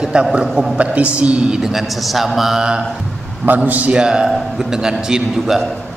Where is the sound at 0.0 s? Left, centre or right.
Centre.